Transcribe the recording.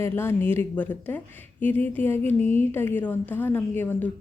ಎಲ್ಲ ನೀರಿಗೆ ಬರುತ್ತೆ. ಈ ರೀತಿಯಾಗಿ ನೀಟಾಗಿರುವಂತಹ ನಮಗೆ ಒಂದು.